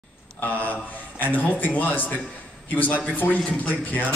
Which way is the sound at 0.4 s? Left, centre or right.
Left.